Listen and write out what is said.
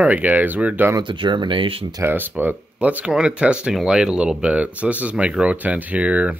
Alright guys, we're done with the germination test, but let's go on to testing light a little bit. So this is my grow tent here.